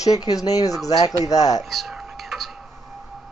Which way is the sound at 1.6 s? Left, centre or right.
Centre.